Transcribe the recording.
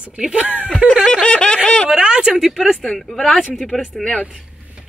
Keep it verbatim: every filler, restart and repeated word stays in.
Klipa. Vraćam ti prsten, vraćam ti prsten, evo ti.